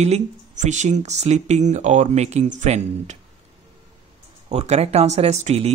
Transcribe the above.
Stealing, fishing, sleeping और making friend. और correct answer है स्टीलिंग।